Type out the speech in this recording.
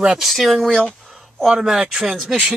Wrap steering wheel, automatic transmission.